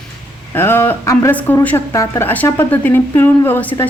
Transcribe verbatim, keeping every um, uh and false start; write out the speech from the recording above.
आमरस करू शकता. तर अशा पद्धतीने पिळून व्यवस्थित.